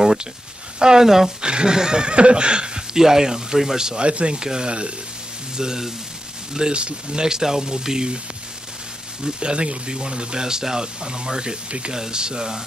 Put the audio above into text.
Forward to? Oh, no. Yeah, I am, very much so. I think this next album will be, I think it'll be one of the best out on the market because